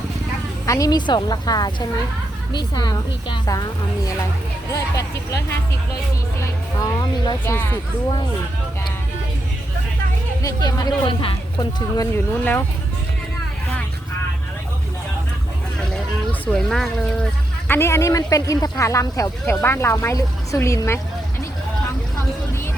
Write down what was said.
อันนี้มีสองราคาใช่ไหม มีสามพี่จ้า สามเอามีอะไร 180 150 140 อ๋อ มี140ด้วย จ้าเนี่ยเจมาดูเลยค่ะ คนถือเงินอยู่นู้นแล้ว จ้า ไปแล้วอู้สวยมากเลย อันนี้มันเป็นอินทผลัมแถวแถวบ้านเราไหมหรือสุรินทร์ไหม อันนี้ของสุรินทร์